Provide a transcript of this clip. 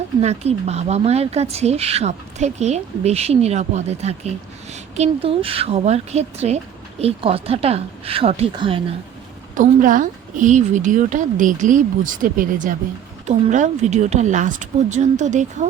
নাকি বাবা মায়ের কাছে সব থেকে বেশি নিরাপদে থাকে, কিন্তু সবার ক্ষেত্রে এই কথাটা সঠিক হয় না। তোমরা এই ভিডিওটা দেখলেই বুঝতে পেরে যাবে। তোমরা ভিডিওটা লাস্ট পর্যন্ত দেখো।